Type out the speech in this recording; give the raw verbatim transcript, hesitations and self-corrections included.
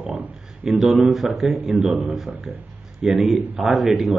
On. इन दोनों में फ़र्क है, इन दोनों में फ़र्क है, यानी are rating.